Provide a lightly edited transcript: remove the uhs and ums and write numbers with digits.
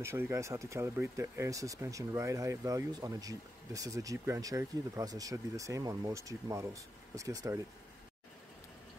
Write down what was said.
To show you guys how to calibrate the air suspension ride height values on a Jeep. This is a Jeep Grand Cherokee. The process should be the same on most Jeep models. Let's get started.